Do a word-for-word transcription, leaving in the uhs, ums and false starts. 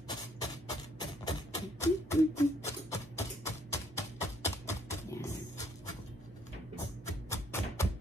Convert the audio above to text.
Yan.